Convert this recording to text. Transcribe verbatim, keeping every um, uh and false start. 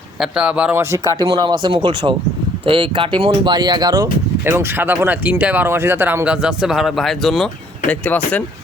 একটা বারো মাসি কাটিমন আম আছে মুকুল সহ। তো এই কাটিমন বাড়ি এগারো এবং সাদা পোনা তিনটায় বারো মাসি জাতের আম গাছ যাচ্ছে ভাইয়ের জন্য, দেখতে পাচ্ছেন।